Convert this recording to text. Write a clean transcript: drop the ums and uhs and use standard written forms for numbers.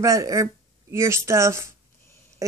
Your stuff.